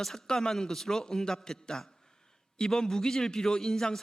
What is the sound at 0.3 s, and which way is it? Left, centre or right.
A man's voice, centre.